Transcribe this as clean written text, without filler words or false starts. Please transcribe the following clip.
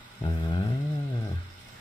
Ah.